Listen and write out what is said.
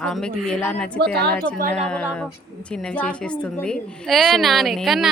ఆమెకి ఎలా నచ్చితే అలా చిన్న చిన్నవి చేసేస్తుంది. ఏ నాని. నేను.